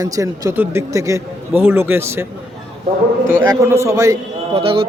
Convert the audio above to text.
চতুর্দিক থেকে বহু লোক এসছে। তো এখনও সবাই পতাকা।